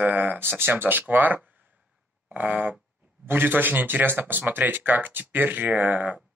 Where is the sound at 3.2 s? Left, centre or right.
Right.